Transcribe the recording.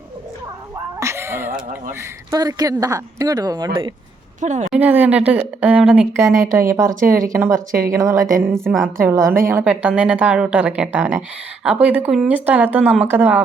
പറിക്കണ്ട, ഇങ്ങോട്ട് പോകും. പിന്നെ അത് കണ്ടിട്ട് അവിടെ നിൽക്കാനായിട്ട് വയ്യ. പറിച്ച് കഴിക്കണം പറിച്ച് കഴിക്കണം എന്നുള്ള ടെൻഡൻസി മാത്രമേ ഉള്ളൂ. അതുകൊണ്ട് ഞങ്ങൾ പെട്ടെന്ന് തന്നെ താഴോട്ട് ഇറക്കിയിട്ടോ അവനെ. അപ്പോൾ ഇത് കുഞ്ഞു സ്ഥലത്ത് നമുക്കത്.